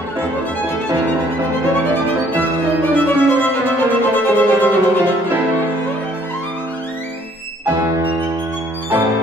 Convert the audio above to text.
(no speech)